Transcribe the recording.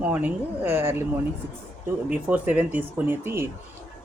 Early morning 6 to before 7 తీసుకునేసి.